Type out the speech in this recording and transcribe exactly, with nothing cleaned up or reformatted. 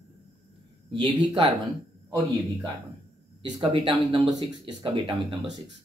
ये भी कार्बन और ये भी कार्बन, इसका भी atomic number six, इसका भी atomic number six.